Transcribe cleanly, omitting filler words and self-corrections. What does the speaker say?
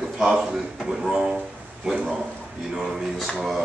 Possibly went wrong, went wrong. You know what I mean? So.